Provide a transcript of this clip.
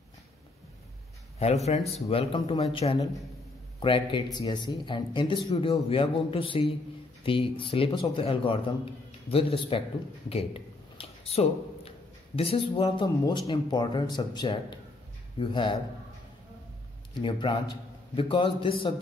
Hello friends, welcome to my channel Crack GATE CSE, and in this video we are going to see the syllabus of the algorithm with respect to GATE. So this is one of the most important subject you have in your branch, because this subject